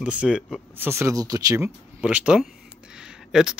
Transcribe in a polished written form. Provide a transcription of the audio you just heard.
Да се съсредоточим. Връщам. Ето.